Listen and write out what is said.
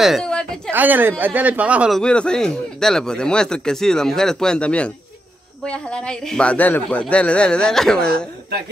Hágale, dele para abajo los güiros ahí. Dele pues, demuestre que sí, las mujeres pueden también. Voy a jalar aire. Va, dele pues, dele, dele, dele. Pues.